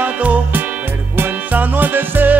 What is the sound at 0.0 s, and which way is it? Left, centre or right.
Music, centre.